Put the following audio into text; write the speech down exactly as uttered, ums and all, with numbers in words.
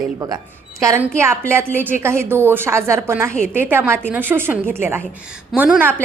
बघा, कारण की आपल्यातले जे काही दोष, आजारपण आहे ते त्या मातीनं शोषून घेतलेलं आहे, म्हणून आपल्या.